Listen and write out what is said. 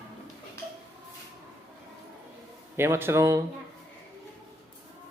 ఏమక్షరం?